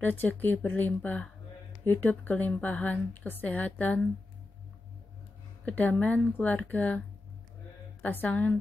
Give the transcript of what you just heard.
Rezeki berlimpah, hidup kelimpahan, kesehatan, kedamaian keluarga, pasangan.